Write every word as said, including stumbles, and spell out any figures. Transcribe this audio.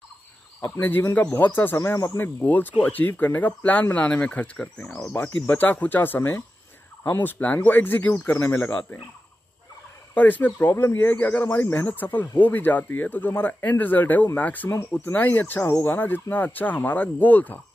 अपने जीवन का बहुत सा समय हम अपने गोल्स को अचीव करने का प्लान बनाने में खर्च करते हैं और बाकी बचा खुचा समय हम उस प्लान को एग्जीक्यूट करने में लगाते हैं। पर इसमें प्रॉब्लम यह है कि अगर हमारी मेहनत सफल हो भी जाती है तो जो हमारा एंड रिजल्ट है वो मैक्सिमम उतना ही अच्छा होगा ना जितना अच्छा हमारा गोल था।